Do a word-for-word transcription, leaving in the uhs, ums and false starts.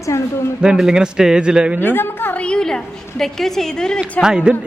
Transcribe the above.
ഇതുണ്ടല്ലേ ഇങ്ങനെ സ്റ്റേജിലെ കുഞ്ഞു? നമുക്ക് അറിയൂല, ഡെക്കോ ചെയ്തവര് വെച്ചാ. ആ, ഇത്.